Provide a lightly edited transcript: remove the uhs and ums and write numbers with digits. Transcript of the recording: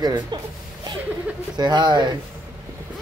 At her. Say hi.